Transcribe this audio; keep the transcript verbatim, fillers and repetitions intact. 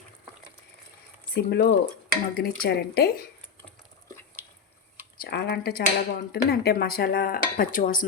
సిమ్లో మగ్గనిచ్చారంటే చాలా అంటే చాలా బాగుంటుంది. అంటే మసాలా పచ్చివాసన.